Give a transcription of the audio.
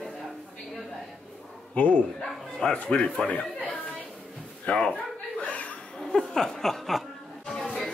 Oh, that's really funny. Yeah.